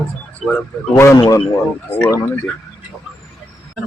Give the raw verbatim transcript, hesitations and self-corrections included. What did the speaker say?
वळण वळण वळण वळण आणि बेल.